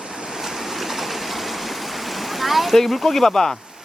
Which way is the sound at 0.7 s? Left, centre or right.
Centre.